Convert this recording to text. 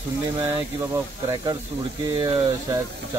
सुनने में आया है कि बाबा क्रैकर्स उड़ के शायद कुछ।